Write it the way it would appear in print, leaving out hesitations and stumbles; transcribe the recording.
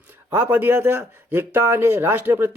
આ પદયાત્રા એકતા અને રાષ્ટ્ર પ્રત્યે.